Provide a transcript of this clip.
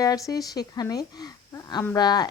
আসছি, সেখানে আমরা।